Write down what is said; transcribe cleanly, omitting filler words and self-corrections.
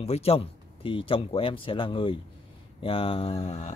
Với chồng thì chồng của em sẽ là người.